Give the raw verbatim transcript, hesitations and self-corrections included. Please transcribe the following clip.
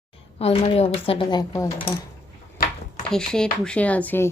আলমারির অবস্থাটা দেখো একবার, ঠেসে ঠুসে আছে।